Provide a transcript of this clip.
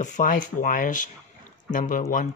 The 5 wires, number 1,